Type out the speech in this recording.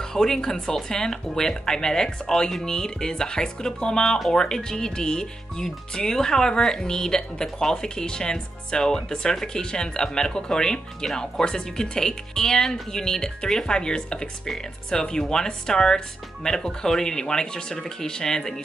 Coding consultant with iMedix, all you need is a high school diploma or a GED. You do, however, need the qualifications, so the certifications of medical coding, you know, courses you can take, and you need 3 to 5 years of experience. So if you want to start medical coding and you want to get your certifications and you